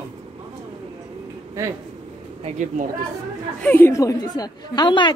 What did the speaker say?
Hey, I give more this. Give more this one. How much?